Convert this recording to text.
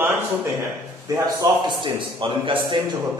plants होते हैं they have soft stems, और इनका स्टेम जो होता